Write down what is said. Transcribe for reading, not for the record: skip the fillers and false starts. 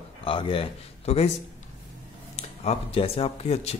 आ गया है। तो गाइस आप जैसे आपकी अच्छी